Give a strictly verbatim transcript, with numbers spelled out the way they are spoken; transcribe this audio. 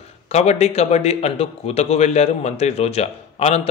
కబడ్డీ కబడ్డీ అంటూ కూతకు వెళ్లారు మంత్రి రోజా. అనంతరం.